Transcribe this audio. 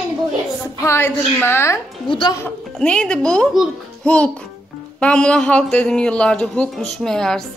Spider-Man. Bu da neydi bu? Hulk. Hulk. Ben buna Hulk dedim yıllarca. Hulk'muş meğerse.